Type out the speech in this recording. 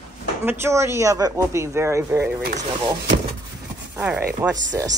Majority of it will be very, very reasonable. All right, what's this?